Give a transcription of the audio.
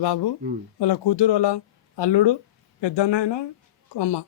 బాబు, వాళ్ళ కూతురు, వాళ్ళ అల్లుడు, పెద్దన్నయ్య, అమ్మ.